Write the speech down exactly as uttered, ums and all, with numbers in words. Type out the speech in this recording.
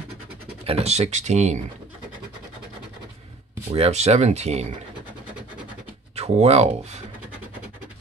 and a sixteen. We have seventeen, twelve,